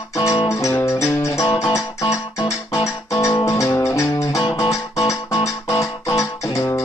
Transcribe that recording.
(no speech)